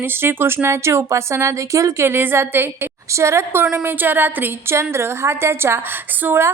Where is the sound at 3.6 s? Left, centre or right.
Centre.